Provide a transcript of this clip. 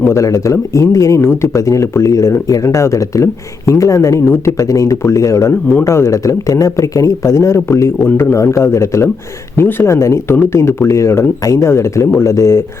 முதலிடத்திலும், இந்திய அணி 117 புள்ளிகளுடன் இரண்டாவது இடத்திலும், இங்கிலாந்து அணி 115 புள்ளிகளுடன் மூன்றாவது இடத்திலும், தென்னாப்பிரிக்க அணி 16.1 நான்காவது இடத்திலும், நியூசிலாந்து அணி 95 புள்ளிகளுடன் ஐந்தாவது இடத்திலும் உள்ளது.